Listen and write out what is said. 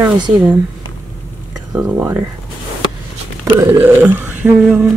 Can't really see them because of the water. But here we are.